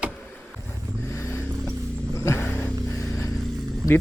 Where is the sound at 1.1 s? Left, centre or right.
Left.